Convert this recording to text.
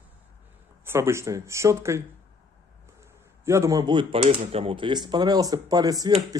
С обычной щеткой. Я думаю, будет полезно кому-то. Если понравился, палец вверх.